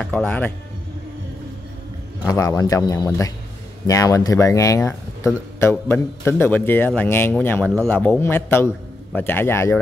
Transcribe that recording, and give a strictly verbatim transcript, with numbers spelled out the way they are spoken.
Có lá đây. Ở vào bên trong nhà mình đây. Nhà mình thì bề ngang á, từ, từ bên tính từ bên kia là ngang của nhà mình nó là bốn mét tư và trải dài vô.